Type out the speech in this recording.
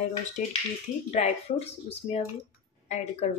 Roasted की थी dry fruits, उसमें अब ऐड करूँ।